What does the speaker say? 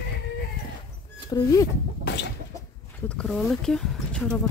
Привіт! Тут кролики. Вчора.